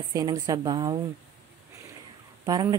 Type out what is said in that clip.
Kasi ng sabaw. Parang